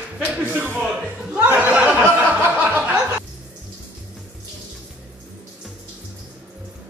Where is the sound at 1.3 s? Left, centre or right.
Right.